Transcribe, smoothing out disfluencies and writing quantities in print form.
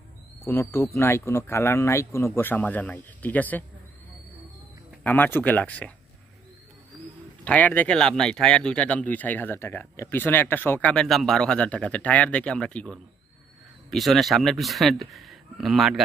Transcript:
কোনো টুপ নাই, কোনো কালার নাই, কোনো গোসা মাজা নাই, ঠিক আছে? আমার চোখে লাগছে। টায়ার দেখে লাভ নাই, টায়ার দুইটার দাম 2-4 হাজার টাকা, পিছনে একটা সকামের দাম 12,000 টাকা। টায়ার দেখে আমরা কি করবো? পিছনে সামনের পিছনে মাঠ।